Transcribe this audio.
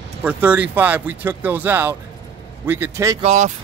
For 35, we took those out. We could take off.